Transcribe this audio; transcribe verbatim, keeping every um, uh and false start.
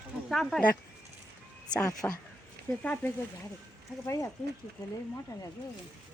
दाख चाफा. ते चाफ्याचं झाड आहे. अगं बाई, ह्या तुळशीचं लय मोठा आहे गं.